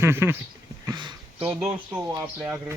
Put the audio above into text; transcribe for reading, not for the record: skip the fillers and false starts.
તો દોસ્તો, આપણે આગળ.